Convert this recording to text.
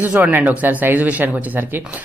చూడండి ఒకసారి సైజు విషయానికి వచ్చేసరికి.